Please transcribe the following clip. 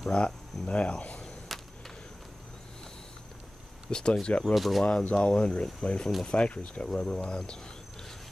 Right now. This thing's got rubber lines all under it. I mean, from the factory, it's got rubber lines.